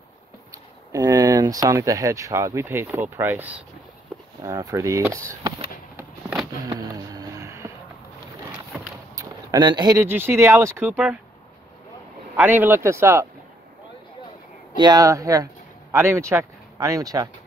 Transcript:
And Sonic the Hedgehog. We paid full price for these. And then, hey, did you see the Alice Cooper? I didn't even look this up. Yeah, here. I didn't even check. I didn't even check.